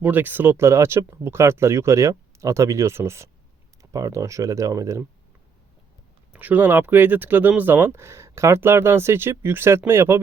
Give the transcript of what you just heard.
Buradaki slotları açıp bu kartları yukarıya atabiliyorsunuz. Pardon, şöyle devam edelim. Şuradan upgrade'e tıkladığımız zaman kartlardan seçip yükseltme yapabiliyorsunuz.